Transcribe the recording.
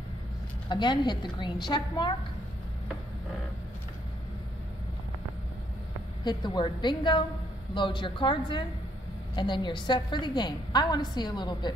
Again, hit the green check mark. Hit the word bingo, load your cards in, and then you're set for the game. I want to see a little bit.